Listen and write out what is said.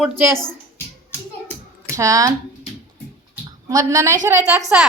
पुढचेस छान. मधनं नाही शिरायचं अक्सा.